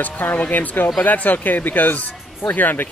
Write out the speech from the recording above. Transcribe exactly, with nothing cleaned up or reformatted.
As carnival games go, but that's okay because we're here on vacation.